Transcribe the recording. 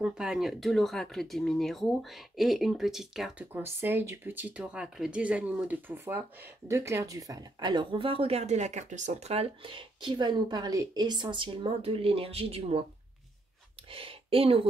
Compagne de l'oracle des minéraux et une petite carte conseil du petit oracle des animaux de pouvoir de Claire Duval. Alors, on va regarder la carte centrale qui va nous parler essentiellement de l'énergie du mois. Et nous